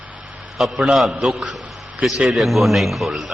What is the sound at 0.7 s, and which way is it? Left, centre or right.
Speech, centre.